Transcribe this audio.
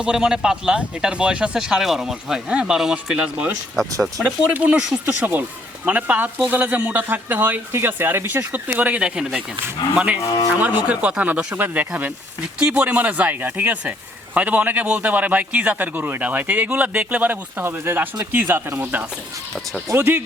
পরিমাণে পাতলা। এটার বয়স আছে 12.5 মাস ভাই, হ্যাঁ, 12 মাস প্লাস বয়স। আচ্ছা আচ্ছা। মানে পরিপূর্ণ সুস্থ সবল, মানে পা হাত পা গেলে যে মোটা থাকতে হয়, ঠিক আছে। আরে বিশেষ করতে করে কি দেখেন দেখেন, মানে আমার মুখের কথা না, দর্শক ভাই দেখাবেন যে কি পরিমাণে জায়গা, ঠিক আছে। হয়তো অনেকে বলতে পারে ভাই কি জাতের গরু এটা ভাই, তো এগুলো দেখলে পারে বুঝতে হবে যে আসলে কি জাতের মধ্যে আছে। আচ্ছা আচ্ছা। অধিক।